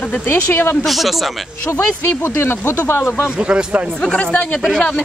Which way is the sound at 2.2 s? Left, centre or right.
Left.